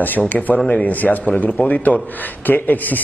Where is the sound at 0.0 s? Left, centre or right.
Left.